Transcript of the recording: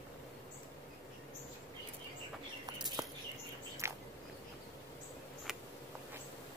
(no speech)